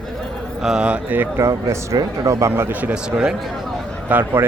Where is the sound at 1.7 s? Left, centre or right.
Right.